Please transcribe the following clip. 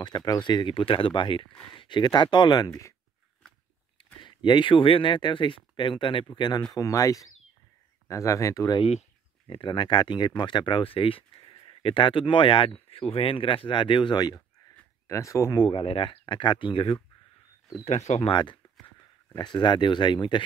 Mostrar pra vocês aqui por trás do barreiro. Chega, tá atolando, bicho. E aí choveu, né? Até vocês perguntando aí porque nós não fomos mais nas aventuras aí. Entrar na caatinga aí pra mostrar pra vocês. Porque tava tudo molhado, chovendo, graças a Deus, olha. Transformou, galera, a caatinga, viu? Tudo transformado. Graças a Deus aí, muita